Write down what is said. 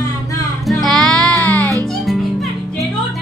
এই।